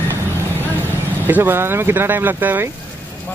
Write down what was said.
इसे बनाने में कितना टाइम लगता है भाई?